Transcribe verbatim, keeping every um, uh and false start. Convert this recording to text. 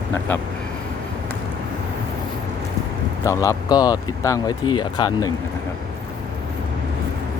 นะครับ เตารับก็ติดตั้งไว้ที่อาคารหนึ่งนะครับ